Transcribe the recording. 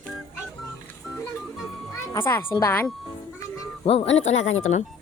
Asa, simbahan? Wow, ano to alaga niyo to, ma'am?